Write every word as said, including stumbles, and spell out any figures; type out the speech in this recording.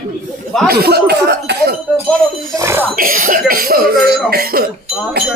Bathroom photo.